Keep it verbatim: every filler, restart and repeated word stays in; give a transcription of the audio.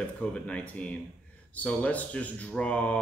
Of COVID nineteen. So let's just draw.